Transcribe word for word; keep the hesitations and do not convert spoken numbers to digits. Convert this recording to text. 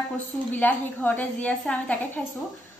কচু, বিলাহী ঘৰতে যি আছে আমি তাকে খাইছোঁ।